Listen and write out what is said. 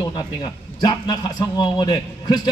On·atenga. Jatna ka·saenga ong·ode, Kristian.